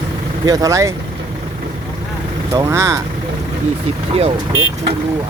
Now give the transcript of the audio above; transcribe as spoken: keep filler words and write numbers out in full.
เที่ยวเท่าไหร สองห้า ยี่สิบเที่ยวเดี๋ยวคูณดู